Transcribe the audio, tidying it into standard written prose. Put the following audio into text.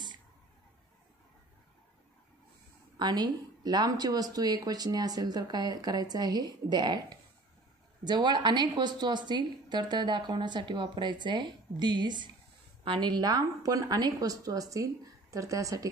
आणि लांबची वस्तू एकवचनी असेल तर काय करायचं आहे? दॅट. जवळ अनेक वस्तू असतील तर त्या दाखवण्यासाठी वापरायचं आहे दीज. आणि लांब पण अनेक वस्तू असतील तर त्यासाठी.